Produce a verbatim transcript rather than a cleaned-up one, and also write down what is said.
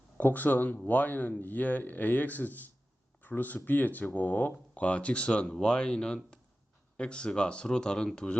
곡선 y는 이의 ax 플러스 b의 제곱과 직선 y는 x가 서로 다른 두